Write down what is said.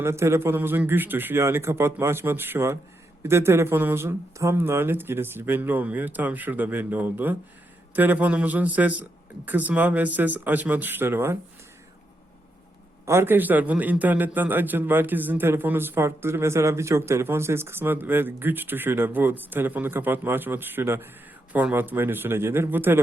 Telefonumuzun güç tuşu, yani kapatma açma tuşu var. Bir de telefonumuzun tam lanet giresi belli olmuyor. Tam şurada belli oldu. Telefonumuzun ses kısma ve ses açma tuşları var. Arkadaşlar, bunu internetten açın. Belki sizin telefonunuz farklıdır. Mesela birçok telefon ses kısma ve güç tuşuyla, bu telefonu kapatma açma tuşuyla format menüsüne gelir. Bu telefon